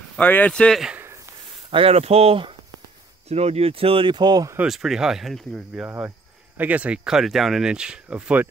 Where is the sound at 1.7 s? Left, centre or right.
Right.